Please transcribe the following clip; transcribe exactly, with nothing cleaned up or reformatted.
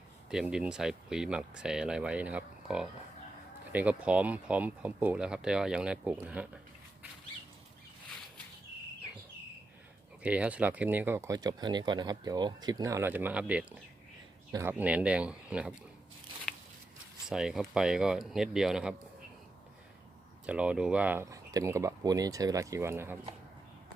เตรียมดินใส่ปุ๋ยหมักใส่อะไรไว้นะครับ ก็ ตอนนี้ก็พร้อมพร้อมพร้อมปลูกแล้วครับ แต่ว่ายังไม่ได้ปลูกนะฮะ โอเคครับสำหรับคลิปนี้ก็ขอจบเท่านี้ก่อนนะครับ เดี๋ยวคลิปหน้าเราจะมาอัปเดต นะครับแหนแดงนะครับ ใส่เข้าไปก็นิดเดียวนะครับ จะรอดูว่าเต็มกระบะปูนี้ใช้เวลากี่วันนะครับ